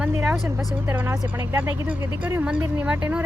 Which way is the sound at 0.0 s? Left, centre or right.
Centre.